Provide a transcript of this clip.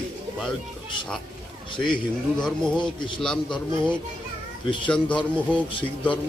বা সে হিন্দু ধর্ম হোক, ইসলাম ধর্ম হোক, খ্রিস্টান ধর্ম হোক, শিখ ধর্ম।